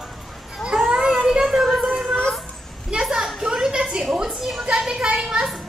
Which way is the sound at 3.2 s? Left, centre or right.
Centre.